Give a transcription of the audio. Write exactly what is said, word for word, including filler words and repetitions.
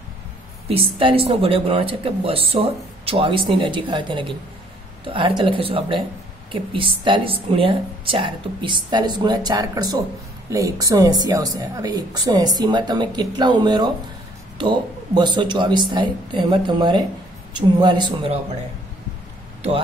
પિસ્તાલીસનો ઘડિયો બનાવવાનો છે કે બસો ચોવીસની નજીક આવે તે નજીક. તો આ રીતે લખીશું આપણે કે પિસ્તાલીસ ગુણ્યા ચાર. તો પિસ્તાલીસ ગુણ્યા ચાર કરશો એટલે એકસો એંસી આવશે. હવે એકસો એંસીમાં તમે કેટલા ઉમેરો તો બસો ચોવીસ થાય? તો એમાં તમારે ચુમ્માલીસ ઉમેરવા પડે. તો.